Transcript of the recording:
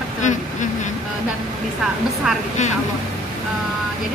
Gitu, dan bisa besar gitu, insya Allah. Jadi.